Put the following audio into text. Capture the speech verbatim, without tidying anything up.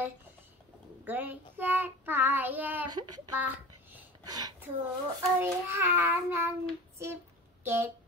둥글 예뻐 예뻐. 둘 하면 집게.